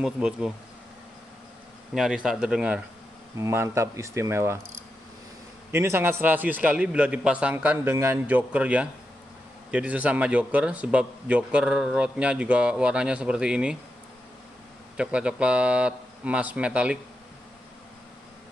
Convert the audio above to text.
Smooth bosku, nyaris tak terdengar, mantap istimewa. Ini sangat serasi sekali bila dipasangkan dengan joker ya. Jadi sesama joker, sebab joker rodnya juga warnanya seperti ini, coklat-coklat emas metalik.